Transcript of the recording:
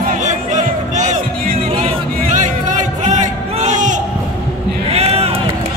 Nice and easy, nice and easy. Tight, tight, tight. Go! Yeah!